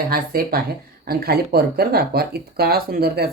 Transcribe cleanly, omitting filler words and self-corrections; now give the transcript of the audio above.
हा सेप आहे आणि खाली परकर दाखवा, इतका सुंदर त्याचा.